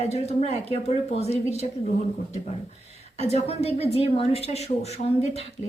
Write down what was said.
তার জন্য তোমরা একে অপরের পজিটিভিটিটাকে গ্রহণ করতে পারো। আর যখন দেখবে যে মানুষটার সঙ্গে থাকলে।